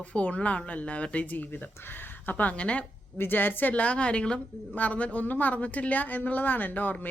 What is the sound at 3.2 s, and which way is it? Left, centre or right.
Speech, left.